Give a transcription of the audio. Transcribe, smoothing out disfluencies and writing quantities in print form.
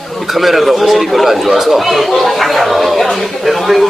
이 카메라가 화질이 별로 안 좋아서.